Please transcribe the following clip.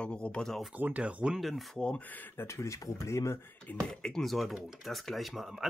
Roboter aufgrund der runden Form natürlich Probleme in der Eckensäuberung. Das gleich mal am Anfang.